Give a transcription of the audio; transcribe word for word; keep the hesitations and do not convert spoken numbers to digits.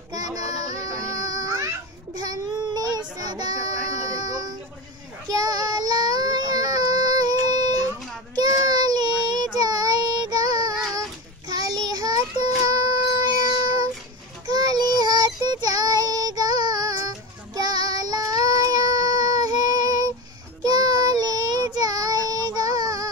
का नाम धन्य सदा। क्या लाया है क्या ले जाएगा, खाली हाथ आया खाली हाथ जाएगा। क्या लाया है क्या ले जाएगा।